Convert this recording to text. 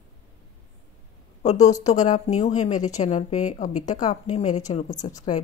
और दोस्तों, अगर आप न्यू हैं मेरे चैनल पे, अभी तक आपने मेरे चैनल को सब्सक्राइब